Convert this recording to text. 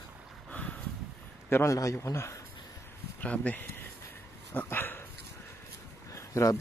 Pero ang layo ko na. Grabe. Grabe.